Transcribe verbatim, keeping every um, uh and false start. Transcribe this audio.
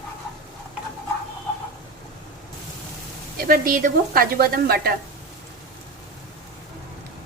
এবার দিয়ে দেবো কাজু বাদাম বাটা।